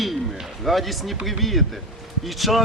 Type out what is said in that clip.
Радісні привіти і чари.